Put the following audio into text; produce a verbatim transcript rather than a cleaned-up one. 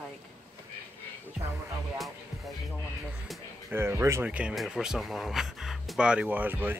Like, we're trying to work our way out because we don't want to miss anything. Yeah, originally we came here for some um, body wash, but